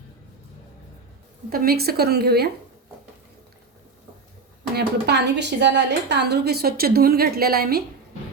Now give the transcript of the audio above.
आता मिक्स करून घेऊया. आणि आपलं पाणी बी शिजायला आले, तांदूळ बी स्वच्छ धुवून घेतलेला आहे मी.